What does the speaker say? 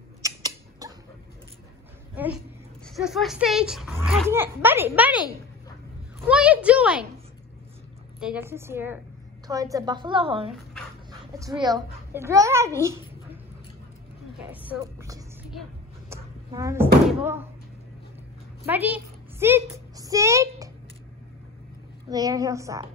And this is the first stage, cutting it. Buddy, Buddy, what are you doing? They just is here towards the buffalo horn. It's real. It's real heavy. Okay, so we just get on this table. Buddy, sit, sit. Later he'll stop.